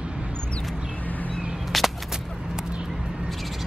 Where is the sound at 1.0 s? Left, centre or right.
Left.